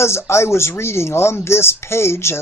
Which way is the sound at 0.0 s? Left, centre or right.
Left.